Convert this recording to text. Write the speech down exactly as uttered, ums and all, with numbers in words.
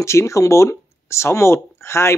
Chín không bốn sáu một hai.